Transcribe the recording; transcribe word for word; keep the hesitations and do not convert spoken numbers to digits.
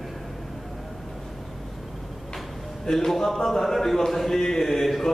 المخطط هذا بيوضح لي.